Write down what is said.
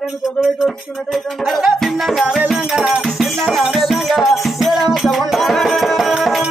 చిన్నంగా వెళ్ళంగా చిన్నంగా వెళ్ళంగా.